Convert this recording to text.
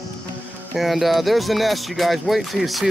And there's the nest, you guys. Wait till you see